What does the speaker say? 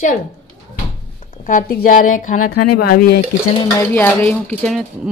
चलो। कार्तिक जा रहे हैं खाना खाने, भाभी है किचन में, मैं भी आ गई हूँ किचन में।